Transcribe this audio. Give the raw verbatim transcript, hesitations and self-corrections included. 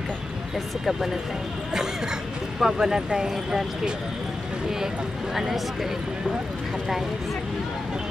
ऐसे का बनाता है, पुआ बनाता है डाल के ये अनाज का खाता है।